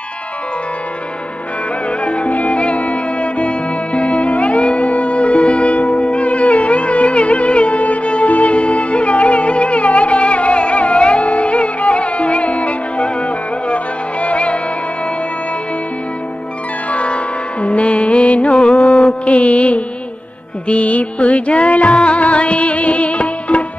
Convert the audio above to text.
नैनों के दीप जलाए।